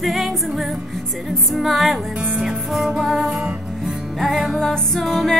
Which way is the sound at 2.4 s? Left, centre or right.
Centre.